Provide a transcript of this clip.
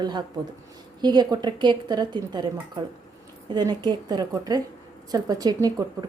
ಹಾಕ್ಬೋದು. ಹೀಗೆ ಕೊಟ್ಟರೆ ಕೇಕ್ ಥರ ತಿಂತಾರೆ ಮಕ್ಕಳು. ಇದನ್ನೇ ಕೇಕ್ ಥರ ಕೊಟ್ಟರೆ ಸ್ವಲ್ಪ ಚಟ್ನಿ ಕೊಟ್ಬಿಟ್ಟು.